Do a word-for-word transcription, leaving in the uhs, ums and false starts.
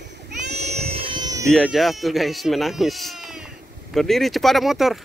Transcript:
Dia jatuh guys, menangis. Berdiri cepat, ada motor.